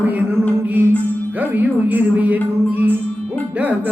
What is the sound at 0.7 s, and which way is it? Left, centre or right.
Music, right.